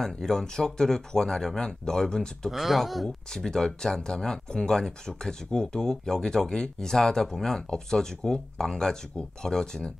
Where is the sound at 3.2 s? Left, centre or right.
Centre.